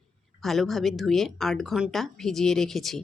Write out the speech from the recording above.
ভালোভাবে ধুয়ে 8 ঘন্টা ভিজিয়ে রেখেছি।